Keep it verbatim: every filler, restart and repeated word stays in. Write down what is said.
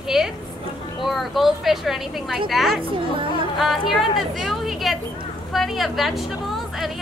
Kids or goldfish or anything like that. Uh, here at the zoo, he gets plenty of vegetables and he